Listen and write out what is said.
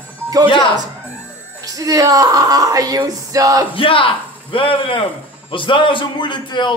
Go, Ja. Tails. Ja, you suck. Ja, we hebben hem. Was dat nou zo moeilijk, Tails?